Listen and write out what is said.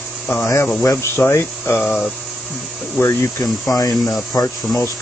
I have a website where you can find parts for most